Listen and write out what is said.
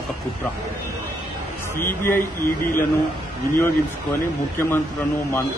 ఒక కుట్ర. సిబిఐ ఈడీలను వినియోగించుకొని ముఖ్యమంత్రులను,